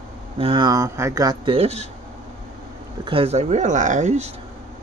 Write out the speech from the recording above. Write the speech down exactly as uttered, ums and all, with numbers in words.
Now, I got this because I realized.